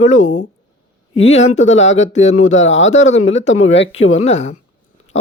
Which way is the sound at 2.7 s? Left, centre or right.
Left.